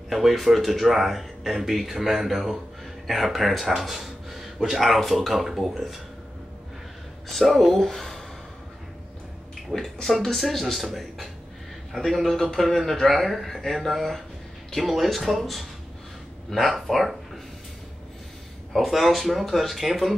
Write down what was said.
And wait for it to dry and be commando at her parents' house, which I don't feel comfortable with. So, we got some decisions to make. I think I'm just gonna put it in the dryer and keep my legs closed, not fart. Hopefully I don't smell because I just came from the